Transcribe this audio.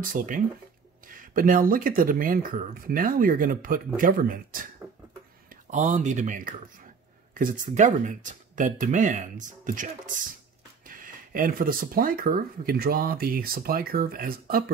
Sloping. But now look at the demand curve. Now we are going to put government on the demand curve because it's the government that demands the jets. And for the supply curve, we can draw the supply curve as upward.